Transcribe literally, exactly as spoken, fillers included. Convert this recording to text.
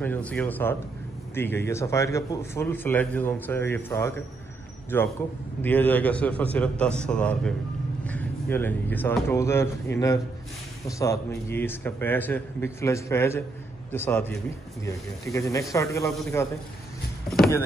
में जो सी वो साथ दी गई है। सफ़ायर का फुल फ्लैज जो है ये फ्राक है जो आपको दिया जाएगा सिर्फ और सिर्फ दस हज़ार रुपये में। ये लें जी, ये साथ ट्राउज़र, इनर और साथ में ये इसका पैच है, बिग फ्लैश पैच है जो साथ ये भी दिया गया। ठीक है जी, नेक्स्ट आर्टिकल आपको दिखाते हैं। ये।